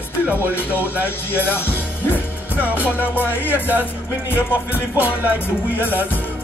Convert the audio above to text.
Still I hold it out like jailer. Yeah, now follow my haters. Me name I feel live on like the Whalers.